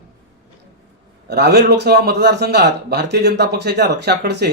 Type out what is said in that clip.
रावेर लोकसभा मतदारसंघात भारतीय जनता पक्षाच्या रक्षा खडसे.